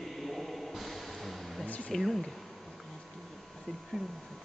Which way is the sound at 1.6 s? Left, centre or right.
Left.